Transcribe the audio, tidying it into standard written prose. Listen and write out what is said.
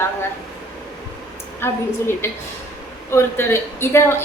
அப்படின்னு சொல்லிட்டு ஒருத்தர் இதை.